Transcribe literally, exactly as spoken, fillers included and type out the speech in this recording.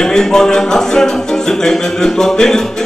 Bani acasă, să te de toate.